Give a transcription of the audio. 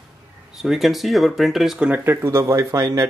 So we can see our printer is connected to the Wi-Fi net.